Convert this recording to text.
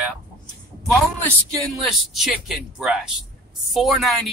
Boneless, skinless chicken breast, $4.99.